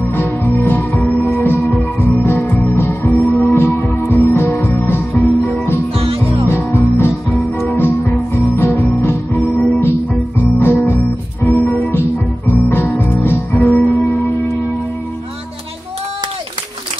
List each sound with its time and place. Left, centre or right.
0.1 s music: left
3.3 s music: left